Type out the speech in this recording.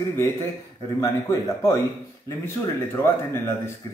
Scrivete rimane quella. Poi le misure le trovate nella descrizione.